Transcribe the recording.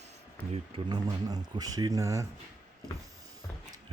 Dito naman ang kusina.